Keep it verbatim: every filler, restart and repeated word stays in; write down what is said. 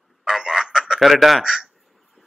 ஆமா. கரெக்டா?